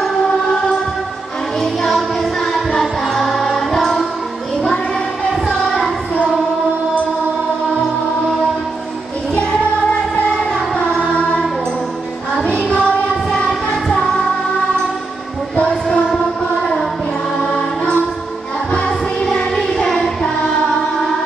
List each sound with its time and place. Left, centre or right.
1.6 s music: centre
5.5 s child singing: centre
11.0 s music: centre
12.6 s child singing: centre
13.8 s music: centre
15.5 s music: centre
17.4 s music: centre
19.8 s child singing: centre